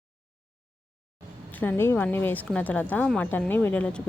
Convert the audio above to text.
చూడండి, ఇవన్నీ వేసుకున్న తర్వాత మటన్ని వీడియోలో.